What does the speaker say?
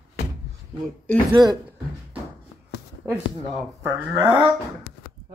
What is it? It's not for me.